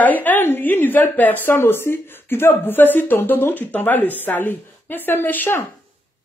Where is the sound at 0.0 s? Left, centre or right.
Left.